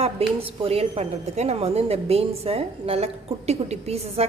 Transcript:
beans பொரியல் பண்ணுறதுக்கு நம்ம வந்து இந்த பீன்ஸை நல்லா குட்டி குட்டி பீசஸாக